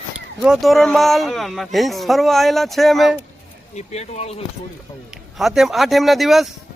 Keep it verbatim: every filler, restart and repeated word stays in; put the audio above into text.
જો તોરણમાલ હિલ્સ ફરવા આવેલા છે અમે. એ પેટ વાળું છે, છોડી ખાવું. હાથેમ આઠ એમના દિવસ.